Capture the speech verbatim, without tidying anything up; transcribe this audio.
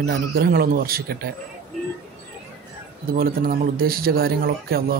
അനുഗ്രഹങ്ങളൊന്ന് വർഷിക്കട്ടെ. അതുപോലെ തന്നെ നമ്മൾ ഉദ്ദേശിച്ച കാര്യങ്ങളൊക്കെ അള്ളാഹു.